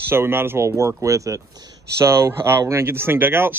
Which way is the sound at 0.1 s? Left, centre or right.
Right.